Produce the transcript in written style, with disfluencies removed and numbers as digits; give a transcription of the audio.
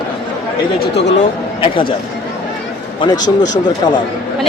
এই যে জুতোগুলো 1000, অনেক সুন্দর সুন্দর কালার। মানে।